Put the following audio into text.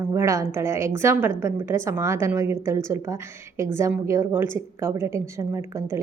ಬೇಡ ಅಂತಾಳೆ. ಎಕ್ಸಾಮ್ ಬರ್ದು ಬಂದುಬಿಟ್ರೆ ಸಮಾಧಾನವಾಗಿರ್ತಾಳೆ ಸ್ವಲ್ಪ. ಎಕ್ಸಾಮ್ ಮುಗಿಯೋವರೆಗೂ ಅವಳು ಸಿಕ್ಕಾಪಟ್ಟೆ ಟೆನ್ಷನ್ ಮಾಡ್ಕೊತಾಳೆ.